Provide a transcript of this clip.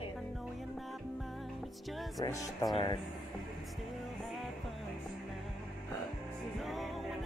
Fresh start.